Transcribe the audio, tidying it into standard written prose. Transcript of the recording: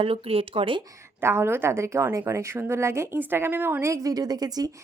Look create করে, তাহলেও তাদেরকে অনেক অনেক সুন্দর লাগে। ইনস্টাগ্রামে আমি অনেক ভিডিও দেখেছি।